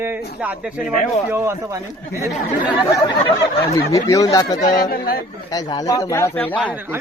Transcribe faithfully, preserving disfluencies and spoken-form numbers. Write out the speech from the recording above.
इथल्या अध्यक्षांनी म्हटलं पिवावं असं पाणी. मी मी पिऊन दाखवतो, काय झालं तर मलाच होईल हा.